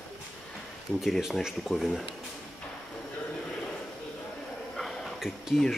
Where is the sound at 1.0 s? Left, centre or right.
Centre.